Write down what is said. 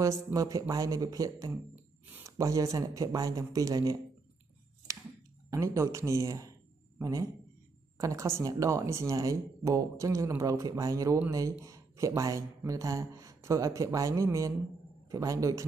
មើលភាគបែងនៃវិភាគទាំងរបស់យើងសិនភាគបែងទាំងពីរឡើយនេះអានេះដូចគ្នាមែនទេ?គាត់តែខុសសញ្ញាដកនេះសញ្ញាអីបូកអញ្ចឹងយើងតម្រូវភាគបែងរួមនៃភាគបែងមានន័យថាធ្វើឲ្យភាគបែងនេះមានភាគបែងដូច។